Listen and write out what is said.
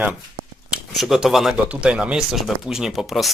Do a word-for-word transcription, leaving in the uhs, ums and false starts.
Przygotowanego tutaj na miejscu, żeby później po prostu.